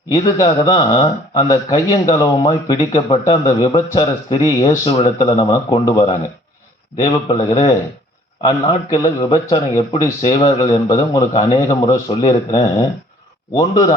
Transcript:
இதுக்காக தான் அந்த கையங்களவுமாய் பிடிக்கப்பட்ட அந்த விபச்சார ஸ்திரீ இயேசுவிடத்துல நம்ம கொண்டு வராங்க. தேவ பிள்ளைகளே, அந்நாட்களில் விபச்சாரம் எப்படி செய்வார்கள் என்பதை உங்களுக்கு அநேக முறை சொல்லியிருக்கிறேன். 1.